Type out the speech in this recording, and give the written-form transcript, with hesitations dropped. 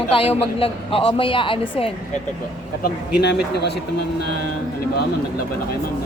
Tayo oo, may aalisin. Ito po. Kapag ginamit nyo kasi ito, ma'am, na halimbawa ma'am, naglaban na kayo, ma'am.